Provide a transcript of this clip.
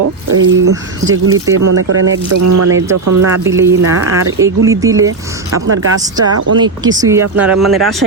এই যেগুলিতে মনে করেন একদম মানে যখন না দিলেই না, আর এগুলি দিলে আপনার গাছটা অনেক কিছুই আপনার মানে রাসায়নিক।